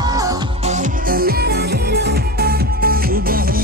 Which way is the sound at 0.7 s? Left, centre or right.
Right.